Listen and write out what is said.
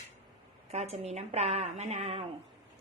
ก็จะมีน้ำปลามะนาว